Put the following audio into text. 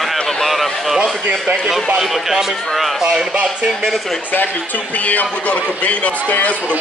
Have a lot of Once again, thank everybody for coming. For us. In about 10 minutes or exactly 2 p.m., we're going to convene upstairs for the